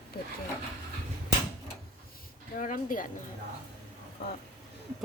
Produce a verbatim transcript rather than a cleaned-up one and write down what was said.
เปิดแก๊ส รอน้ำเดือดนะครับ ก็